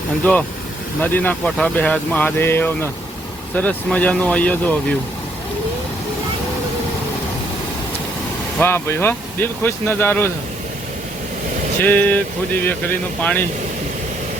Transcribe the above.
અને જો નદીના કોઠા બે મહાદેવ ને સરસ મજાનું અહીંયા જો વ્યૂ. વાહ ભાઈ હો, દિલ ખુશ નજારો છે. છેક સુધી વેકરીનું પાણી.